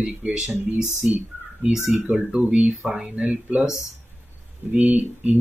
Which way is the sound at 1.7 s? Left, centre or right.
Centre.